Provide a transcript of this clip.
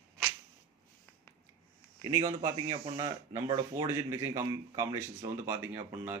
இன்றைக்கி வந்து பார்த்தீங்க அப்படின்னா நம்மளோட 4 டிஜிட் மிக்சிங் காம்பினேஷன்ஸில் வந்து பார்த்தீங்க அப்படின்னா.